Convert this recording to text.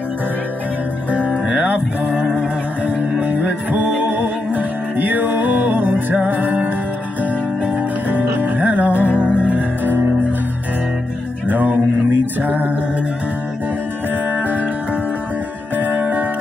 I've hungered for your touch a long, lonely time.